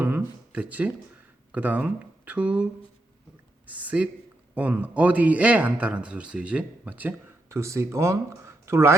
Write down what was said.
됐지? 그 다음 to sit on, 어디에 앉다라는 뜻으로 쓰이지, 맞지? To sit on, to lie.